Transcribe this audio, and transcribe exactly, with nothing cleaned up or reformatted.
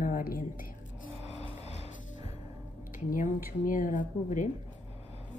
Valiente. Tenía mucho miedo la pobre.